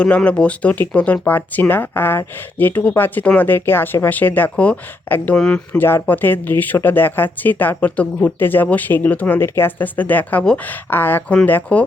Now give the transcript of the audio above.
জন্য আমরা বসতেও ঠিক মতন পারছি না। আর যেটুকু পাচ্ছি তোমাদেরকে আশেপাশে দেখো একদম যাওয়ার পথে দৃশ্যটা দেখাচ্ছি। তারপর তো ঘুরতে যাব, সেগুলো তোমাদেরকে আস্তে আস্তে দেখাবো। আর এখন দেখো।